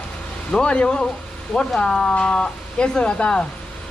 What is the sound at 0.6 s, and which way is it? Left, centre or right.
Speech, left.